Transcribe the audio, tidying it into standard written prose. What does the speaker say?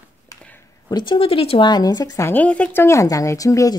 우리 친구들이 좋아하는 색상의 색종이 한 장을 준비해 주세요.